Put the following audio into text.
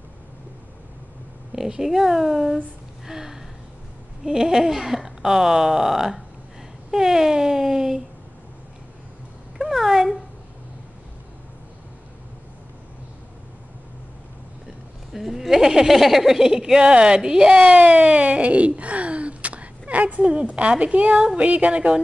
Here she goes. Yeah. Aw. Hey. Come on. Very good. Yay. Excellent. Abigail, where are you going to go